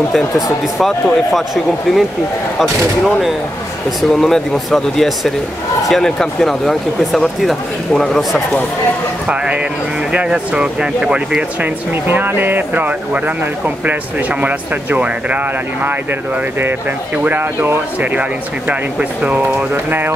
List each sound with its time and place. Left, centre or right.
0.7 s speech: centre
4.1 s speech: centre
10.1 s speech: centre
11.6 s speech: right
14.4 s speech: right
17.2 s speech: right
18.7 s speech: right
19.7 s speech: right